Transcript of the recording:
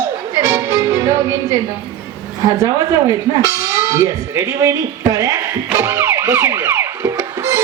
दोघींचे दोन. हा, जावा जावा आहेत ना. येस, रेडी वहिनी? तळ्यात बसून घ्या.